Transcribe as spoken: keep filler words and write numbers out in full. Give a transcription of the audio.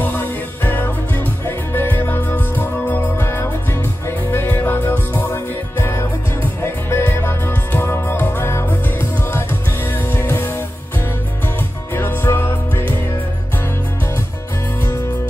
Wanna get down with you. Hey babe, I just wanna roll around with you. Hey babe, I just wanna get down with you. Hey babe, I just wanna roll around with you like a beer can in a truck bed.